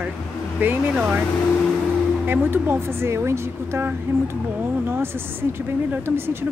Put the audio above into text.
Bem melhor. É muito bom fazer, eu indico, tá? É muito bom. Nossa, se sente bem melhor. Tô me sentindo